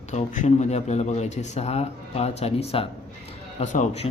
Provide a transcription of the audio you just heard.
तर ऑप्शनमध्ये आपल्याला बघायचे 6, 5 आणि 7 असा ऑप्शन.